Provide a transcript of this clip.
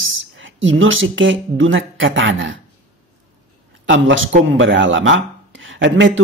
I no sé què d'una katana. Amb l'escombra a la mà, admeto.